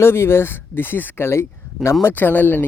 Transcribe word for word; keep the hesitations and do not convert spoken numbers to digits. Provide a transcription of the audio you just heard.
Hello viewers, this is Kalai. நம்ம சேனலில்.